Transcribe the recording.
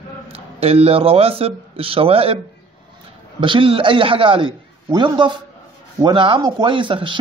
الرواسب، الشوائب، بشيل اي حاجة عليه وينضف وانعمه كويس.